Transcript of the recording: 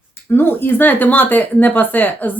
Ну, і знаєте, мати не пасе.